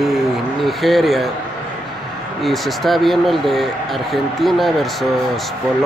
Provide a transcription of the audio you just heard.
Nigeria. Y se está viendo el de Argentina versus Polonia.